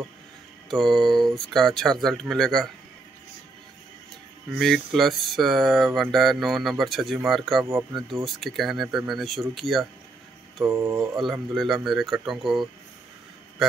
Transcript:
तो उसका अच्छा रिज़ल्ट मिलेगा। मीट प्लस वंडा 9 नंबर छज्जी मार का, वो अपने दोस्त के कहने पे मैंने शुरू किया, तो अल्हम्दुलिल्लाह मेरे कट्टों को।